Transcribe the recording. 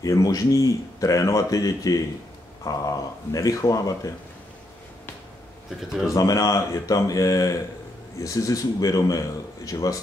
Je možný trénovat ty děti a nevychovávat je? To znamená, jestli jsi si uvědomil, že vlastně